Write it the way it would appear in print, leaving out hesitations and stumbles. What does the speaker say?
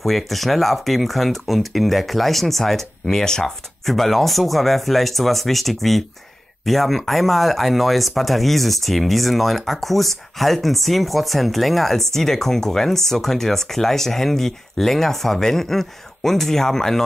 Projekte schneller abgeben könnt und in der gleichen Zeit mehr schafft. Für Balancesucher wäre vielleicht sowas wichtig wie: Wir haben einmal ein neues Batteriesystem. Diese neuen Akkus halten 10% länger als die der Konkurrenz, so könnt ihr das gleiche Handy länger verwenden. Und wir haben ein